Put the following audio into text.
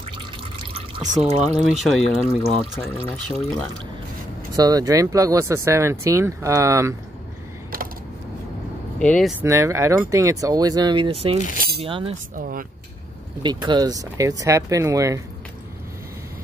So let me show you. Let me go outside and I show you that. So the drain plug was a 17. It is never, I don't think it's always going to be the same, to be honest, because it's happened where